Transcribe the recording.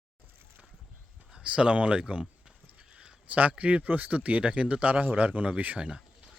আসসালামু আলাইকুম। চাকরির প্রস্তুতি এটা কিন্তু তাড়াহুড়ার কোনো বিষয় না।